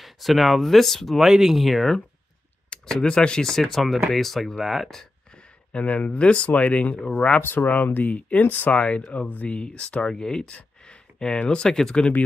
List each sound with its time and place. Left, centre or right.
0.0 s speech: centre
1.2 s speech: centre
2.7 s speech: centre
5.7 s speech: left
10.5 s a sound: centre
11.4 s speech: centre